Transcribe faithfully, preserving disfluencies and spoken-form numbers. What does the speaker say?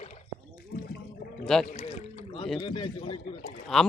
যাক।